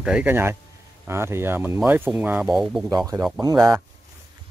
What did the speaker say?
Kỹ cả nhà. Thì mình mới phun bộ bung đọt thì đọt bắn ra.